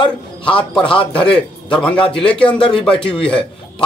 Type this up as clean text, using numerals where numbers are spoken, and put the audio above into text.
हाथ पर हाथ धरे दरभंगा जिले के अंदर भी बैठी हुई है।